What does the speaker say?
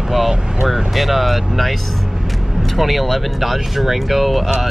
Well, we're in a nice 2011 Dodge Durango.